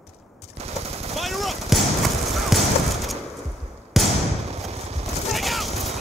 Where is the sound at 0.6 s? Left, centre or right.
Centre.